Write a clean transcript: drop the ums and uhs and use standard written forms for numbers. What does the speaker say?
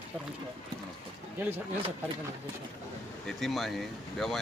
Sir ನಮಸ್ಕಾರ. ಹೇಳಿ sir, ಏನು ಸರ್ ಕಾರ್ಯಕ್ರಮದ ಉದ್ದೇಶ? ಯತಿಮಾಹಿ. ಬೇವ.